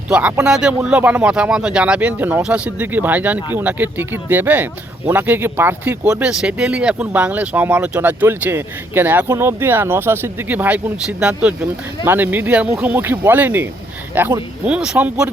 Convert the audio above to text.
তো আপনাদের মূল্যবান মতামত জানাবেন যে নওশাদ সিদ্দিকী ভাইজান কি ওনাকে টিকিট দেবে, ওনাকে কি প্রার্থী করবে, সেটা নিয়ে এখন বাংলায় সমালোচনা চলছে। কেন এখন অবধি নওশাদ সিদ্দিকী ভাই কোনো সিদ্ধান্ত মানে মিডিয়ার মুখোমুখি বলেনি। এখন কোন সম্পর্কে।